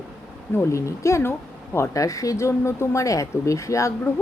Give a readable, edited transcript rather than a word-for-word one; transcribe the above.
নলিনী, কেন হঠাৎ সেজন্য তোমার এত বেশি আগ্রহ?